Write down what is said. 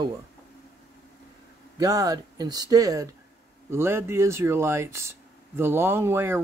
God instead led the Israelites the long way